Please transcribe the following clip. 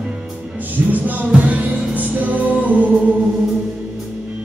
She's my rainstorm.